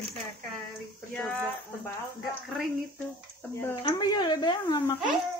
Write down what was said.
Sekali percobaan. Tebal. Nggak kering itu, tebal. Ambil ya lebih nggak makan.